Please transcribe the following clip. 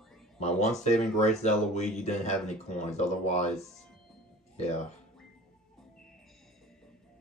My one saving grace is that Luigi didn't have any coins, otherwise, yeah.